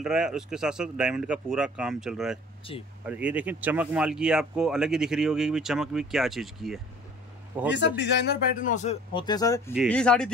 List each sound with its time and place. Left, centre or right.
0.0 s speech: centre
2.7 s a man's voice: centre
3.1 s speech: centre
8.0 s a man's voice: left; by 10.3 s centre